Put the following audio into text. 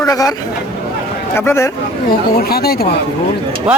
টাকার আপনাদের? ওর সাথেই তো।